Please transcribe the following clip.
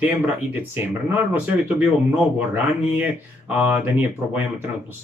Septembra i decembra. Naravno, sve bi to bilo mnogo ranije, da nije problema trenutno.